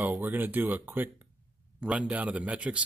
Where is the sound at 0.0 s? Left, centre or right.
Right.